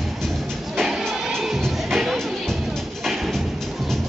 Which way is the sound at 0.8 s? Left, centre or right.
Centre.